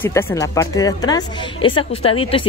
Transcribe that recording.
En la parte de atrás es ajustadito y si